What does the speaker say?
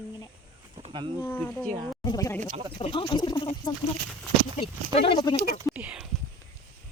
ഇങ്ങനെ.